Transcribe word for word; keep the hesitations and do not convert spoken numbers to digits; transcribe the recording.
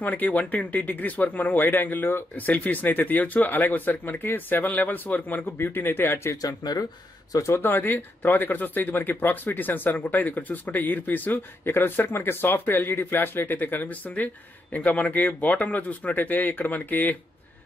మనకి one twenty degrees వరకు మనం wide angle selfies అయితే తీయొచ్చు. అలాగే వచ్చేసరికి మనకి సెవెన్ లెవెల్స్ వరకు మనకు బ్యూటీని అయితే యాడ్ చేయొచ్చు అంటున్నారు. సో చూద్దాం అది. తర్వాత ఇక్కడ చూస్తే ఇది మనకి ప్రాక్సిమిటీ సెన్సార్ అనుకుంటా. ఇది ఇక్కడ చూసుకుంటే ఇయర్ పీస్. ఇక్కడ వచ్చేసరికి మనకి soft LED flash light అయితే కనిపిస్తుంది. ఇంకా మనకి బాటమ్ లో చూసుకున్నట్టయితే ఇక్కడ మనకి.